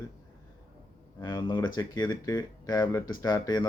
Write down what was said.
ഒന്നും കൂടെ ചെക്ക് ചെയ്തിട്ട് ടാബ്ലറ്റ് സ്റ്റാർട്ട് ചെയ്യുന്ന.